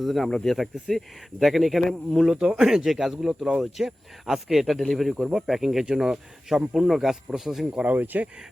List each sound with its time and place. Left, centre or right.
0.0 s speech: centre
5.1 s speech: centre
5.8 s speech: centre
7.9 s speech: right